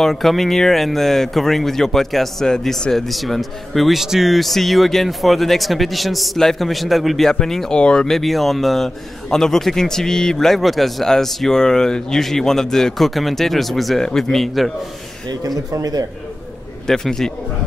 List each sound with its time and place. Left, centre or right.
0.0 s speech: centre
15.2 s speech: right
16.8 s a man's voice: centre